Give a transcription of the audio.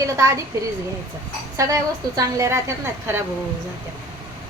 केलं तर आधी फ्रीज घ्यायचा. सगळ्या वस्तू चांगल्या राहत्यात ना, खराब होऊ जात्यात.